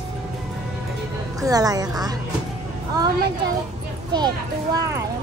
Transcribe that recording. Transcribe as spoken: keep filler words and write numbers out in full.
คืออะไรอะคะ อ๋อ มันจะแจกตัว